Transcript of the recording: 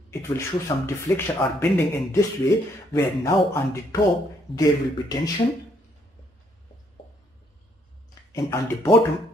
It will show some deflection or bending in this way, where now on the top there will be tension and on the bottom